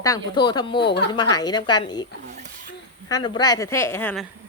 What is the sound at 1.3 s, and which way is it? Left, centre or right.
A woman's voice, centre.